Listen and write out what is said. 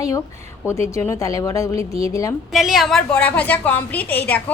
যাই হোক, ওদের জন্য তালে বড়াগুলি দিয়ে দিলাম। ফাইনালি আমার বড়া ভাজা কমপ্লিট। এই দেখো।